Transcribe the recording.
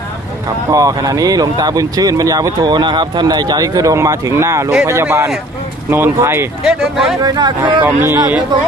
ครับก็ขณะนี้หลวงตาบุญชื่นปัญญาพุทโธนะครับ ท่านได้จาริกธุดงค์มาถึงหน้าโรงพยาบาล โนนไทย นะครับก็มี